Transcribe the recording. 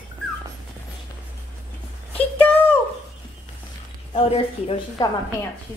Kito! Oh, there's Kito. She's got my pants. She's